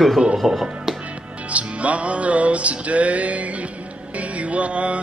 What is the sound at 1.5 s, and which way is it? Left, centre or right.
Music, right.